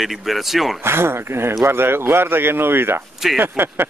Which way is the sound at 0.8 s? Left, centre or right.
Right.